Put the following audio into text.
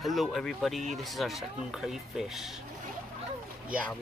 Hello everybody, this is our second crayfish. Yeah.